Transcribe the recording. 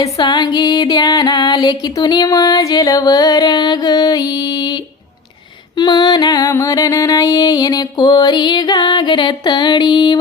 सांगी द्याना लेकी तुनी मजेल वर गई. मना मरण नाही येणे कोरी घागर तडी.